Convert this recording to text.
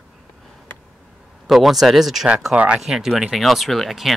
But once that is a track car, I can't do anything else really. I can't